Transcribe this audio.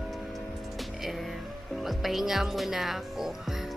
Eh, magpahinga muna ako.